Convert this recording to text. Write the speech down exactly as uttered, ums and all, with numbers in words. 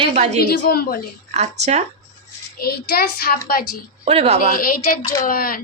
বাজি এনেছে। বোম বলে। আচ্ছা। এইটা সাপবাজি। ওরে বাবা। মানে এইটা জ-।